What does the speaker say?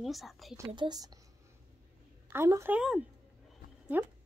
That they did this. I'm a fan. Yep.